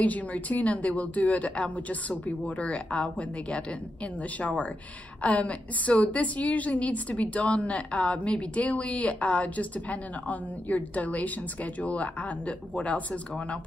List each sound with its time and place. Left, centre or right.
0.0 s a woman's voice: left